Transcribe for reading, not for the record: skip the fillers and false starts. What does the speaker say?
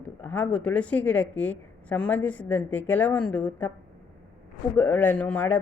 ಹಾಗೂ ತುಳಸಿ ಗಿಡಕ್ಕೆ ಸಂಬಂಧಿಸಿದಂತೆ ಕೆಲವೊಂದು ತಪ್ಪುಗಳನ್ನು.